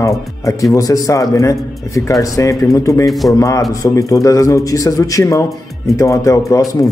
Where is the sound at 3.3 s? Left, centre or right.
Left.